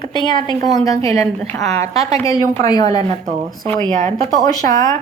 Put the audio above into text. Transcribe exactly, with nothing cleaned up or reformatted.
Tingnan natin kung hanggang kailan uh, tatagal yung Crayola na to. So, ayan. Totoo siya.